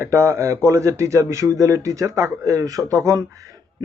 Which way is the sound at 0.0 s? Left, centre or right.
Right.